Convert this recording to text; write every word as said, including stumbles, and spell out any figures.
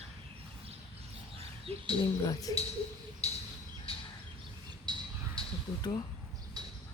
নিম গাছ দুটো।